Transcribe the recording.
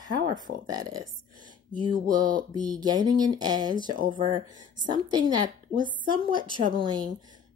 Powerful, that is. You will be gaining an edge over something that was somewhat troubling.